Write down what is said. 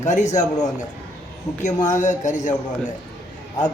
கறி சாப்பிடுவாங்க, முக்கியமாக கறி சாப்பிடுவாங்க.